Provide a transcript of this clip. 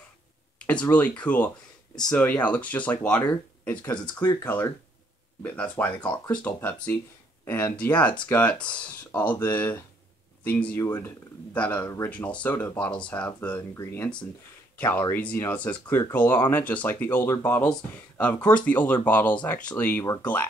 It's really cool. So yeah, it looks just like water. It's because it's clear color. That's why they call it Crystal Pepsi. And yeah, it's got all the things that original soda bottles have, the ingredients and calories. You know, it says Clear Cola on it, just like the older bottles. Of course, the older bottles actually were glass.